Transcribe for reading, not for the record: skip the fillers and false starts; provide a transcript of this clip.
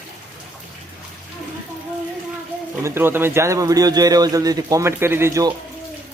તો મિત્રો, તમે જ્યાં પણ વિડીયો જોઈ રહ્યો હોય, જલ્દીથી કોમેન્ટ કરી દેજો.